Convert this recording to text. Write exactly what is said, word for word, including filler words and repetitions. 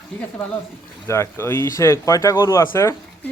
ঠিক আছে, ভালো আছি। যাক, ওই ইসে কয়টা গরু আছে?